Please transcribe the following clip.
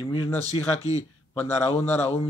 میږ نه سیخه کی په نراو نراو.